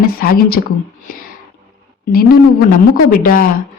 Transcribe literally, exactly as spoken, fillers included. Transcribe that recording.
సాగించకు. నిన్ను నువ్వు నమ్ముకో బిడ్డా.